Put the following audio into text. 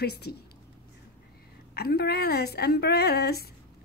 Christie. Umbrellas, umbrellas.